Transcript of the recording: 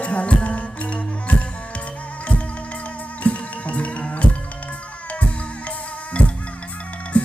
ฉันนะ ขอบคุณครับ